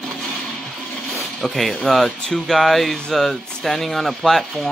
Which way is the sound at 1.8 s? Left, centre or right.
Centre.